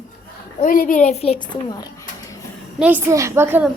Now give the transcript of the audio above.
Öyle bir refleksim var. Neyse bakalım.